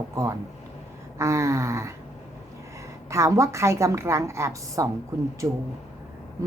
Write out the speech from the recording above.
ก่อน ถามว่าใครกำลังแอบส่องคุณจู